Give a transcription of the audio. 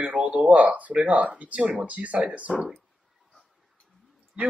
いう労働は、それが1よりも小さいですよという。